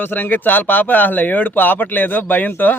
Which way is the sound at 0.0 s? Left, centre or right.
Left.